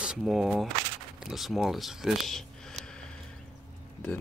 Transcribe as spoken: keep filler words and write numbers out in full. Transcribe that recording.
Small, the smallest fish.